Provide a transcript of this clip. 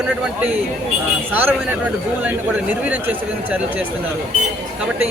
ఉన్నటువంటి సారమైనటువంటి భూములన్నీ కూడా నిర్వీర్యం చేసే విధంగా చర్యలు చేస్తున్నారు. కాబట్టి.